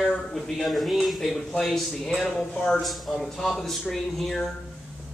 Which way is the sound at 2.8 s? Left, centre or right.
Centre.